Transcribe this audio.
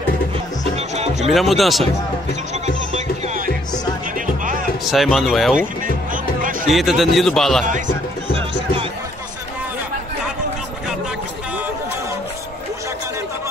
Primeira mudança. Sai Manuel e entra Danilo Bala.